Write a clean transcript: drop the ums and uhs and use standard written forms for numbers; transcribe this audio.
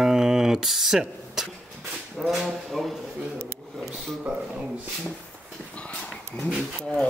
37. Ah oui, on peut le voir comme ça par exemple ici.